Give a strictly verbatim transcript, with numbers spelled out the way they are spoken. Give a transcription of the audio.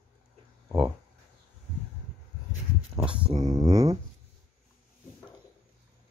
Ó. Assim.